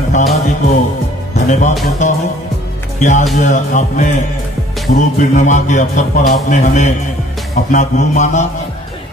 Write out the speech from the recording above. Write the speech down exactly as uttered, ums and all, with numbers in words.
तारा जी को धन्यवाद देता हूं कि आज आपने गुरु पूर्णिमा के अवसर पर आपने हमें अपना गुरु माना।